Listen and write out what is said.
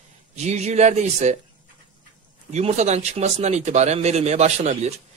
Civcivlerde ise yumurtadan çıkmasından itibaren verilmeye başlanabilir.